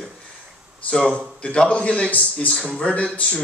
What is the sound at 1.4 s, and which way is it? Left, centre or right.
A man's voice, left.